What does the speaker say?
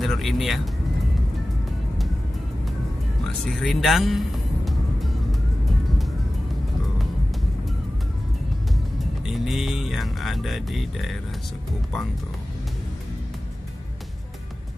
Jalur ini ya. Masih rindang. Tuh. Ini yang ada di daerah Sekupang tuh.